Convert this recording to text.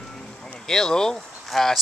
Hello.